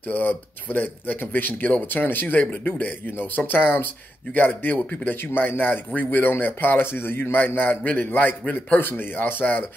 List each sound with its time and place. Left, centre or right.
0.1 s a man's voice: left